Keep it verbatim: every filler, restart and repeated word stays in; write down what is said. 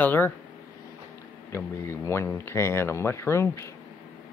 Gonna be one can of mushrooms.